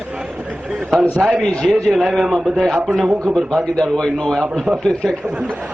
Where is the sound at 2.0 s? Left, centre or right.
Centre.